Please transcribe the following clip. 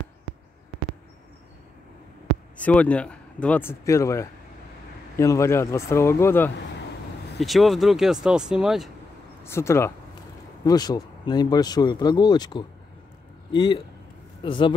Сегодня 21 января 2022 года. И чего вдруг я стал снимать с утра? Вышел на небольшую прогулочку и забрел.